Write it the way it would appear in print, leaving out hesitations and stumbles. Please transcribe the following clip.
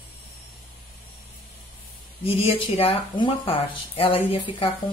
Iria tirar uma parte, ela iria ficar com